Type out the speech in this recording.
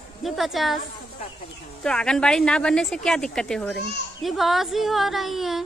जी 50। तो आंगनबाड़ी ना बनने से क्या दिक्कतें हो रही? जी बहुत सी हो रही हैं।